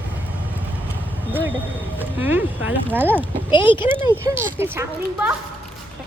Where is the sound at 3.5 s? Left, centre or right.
Centre.